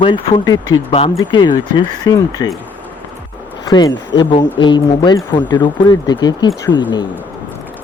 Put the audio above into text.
Mobile ফোনটির ঠিক বাম দিকেই রয়েছে সিম ট্রে। ফ্রেন্ডস, এবং এই মোবাইল ফোনটির উপরের দিকে কিছুই নেই।